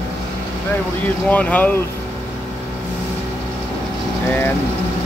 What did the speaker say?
Able to use one hose and